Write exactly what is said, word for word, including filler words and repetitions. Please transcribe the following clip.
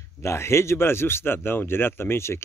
Da Rede Brasil Cidadão, diretamente aqui.